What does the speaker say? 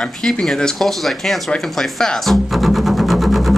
I'm keeping it as close as I can so I can play fast.